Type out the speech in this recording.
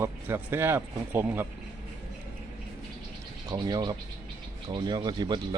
ครับแซ่บๆขมๆครับ ข้าวเหนียวครับ ข้าวเหนียวก็สิเบิดละ